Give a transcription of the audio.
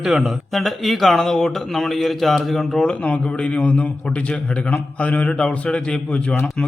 കണ്ടോ, എന്നിട്ട് ഈ കാണുന്ന കൂട്ട് നമ്മൾ ഈ ഒരു ചാർജ് കൺട്രോൾ നമുക്കിവിടെ ഇനി ഒന്ന് ഒട്ടിച്ച് എടുക്കണം. അതിനൊരു double side tape വെച്ച് വേണം.